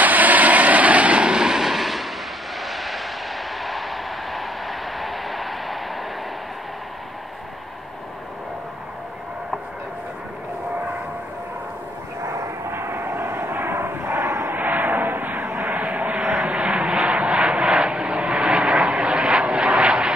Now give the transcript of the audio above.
(no speech)